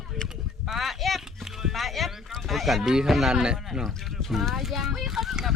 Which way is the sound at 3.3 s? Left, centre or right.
Centre.